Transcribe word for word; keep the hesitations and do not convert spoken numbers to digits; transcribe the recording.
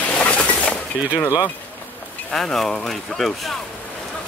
Are you doing it long? I know, I'm only for about.